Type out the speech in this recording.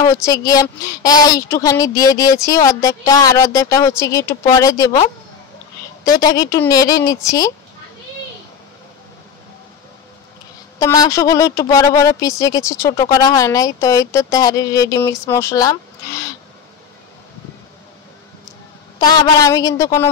হচ্ছে গিয়ে একটুখানি দিয়ে দিয়েছি অর্ধেকটা, আর অর্ধেকটা হচ্ছে গিয়ে একটু পরে দেব। তো এটাকে একটু নেড়ে নিচ্ছি। তো মাংসগুলো একটু বড় বড় পিস রেখেছি, ছোট করা হয় নাই। তো এই তো তেহারির রেডি মিক্স মশলা। তা আবার আমি কিন্তু কোনো